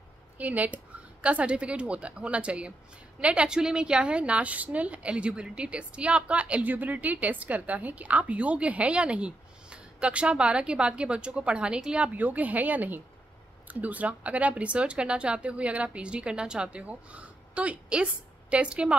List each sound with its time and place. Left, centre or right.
0.4 s a woman's voice: right